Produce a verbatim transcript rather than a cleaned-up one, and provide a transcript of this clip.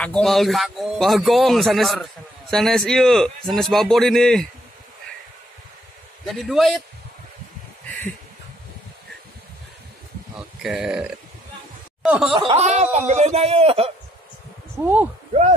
Bagong, Bagong, sanes sanes ieu, sanes babon ini. Jadi duit. Oke. Ah, panggedena ieu. Uh.